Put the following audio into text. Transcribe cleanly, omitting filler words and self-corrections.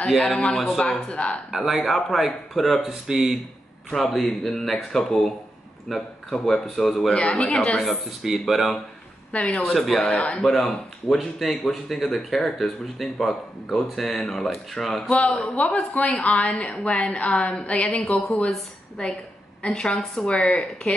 Like, I don't want to go back to that. Like, I'll probably put it up to speed probably in the next couple episodes or whatever. Yeah, like, I'll bring up to speed. But let me know what's going on. But what did you think? What did you think of the characters? What did you think about Goten or like Trunks? Well, what was going on when like I think Goku was like and Trunks were kids.